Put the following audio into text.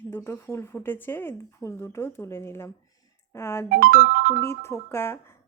দুটো ফুল ফুটেছে, ফুল দুটো তুলে নিলাম। আর দুটো ফুলই থোকা।